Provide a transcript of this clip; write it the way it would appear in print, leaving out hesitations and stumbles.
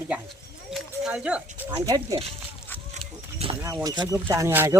જાય. આવજો. આંખે જ કે. અને આ ઓનસો જોગ તાણી આ જો.